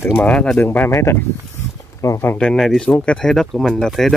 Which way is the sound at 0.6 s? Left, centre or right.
Left.